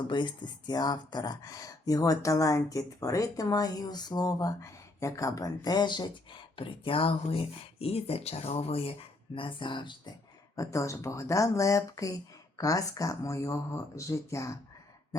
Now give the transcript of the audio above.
Особистості автора, в його таланті творити магію слова, яка бентежить, притягує і зачаровує назавжди. Отож, Богдан Лепкий, "Казка мого життя".